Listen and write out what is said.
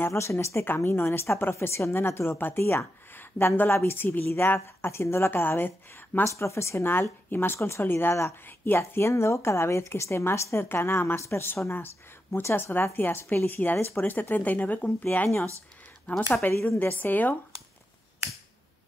En este camino, en esta profesión de naturopatía, dando la visibilidad, haciéndola cada vez más profesional y más consolidada y haciendo cada vez que esté más cercana a más personas. Muchas gracias, felicidades por este 39 cumpleaños. Vamos a pedir un deseo.